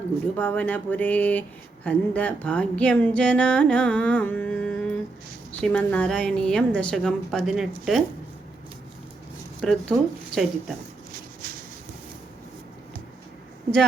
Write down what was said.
ഗുരുപവനപുരേ ഹന്ത ഭാഗ്യം ജനാനാം. ശ്രീമന്നാരായണീയം ദശകം 18, പൃഥുചരിതം.